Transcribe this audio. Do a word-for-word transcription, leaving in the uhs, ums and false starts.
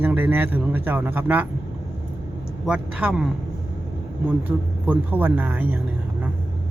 ยังได้แน่ถนนกระเจ้านะครับนะ วัดถ้ำ มนพลภาวนาอย่างนี้นะครับเนาะ